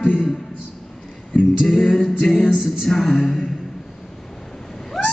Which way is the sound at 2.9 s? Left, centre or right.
Centre.